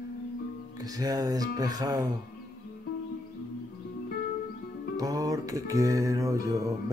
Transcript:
Que sea despejado, porque quiero yo.